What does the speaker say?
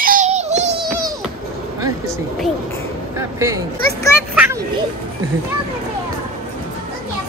What is it? Pink. Ah, pink. Let's go inside. Look at.